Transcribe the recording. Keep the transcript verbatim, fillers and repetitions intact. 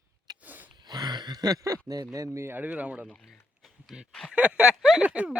నేను నేను మీ అడవి రాముడను.